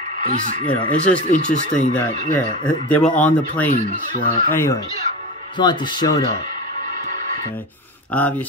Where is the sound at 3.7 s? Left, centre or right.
Left.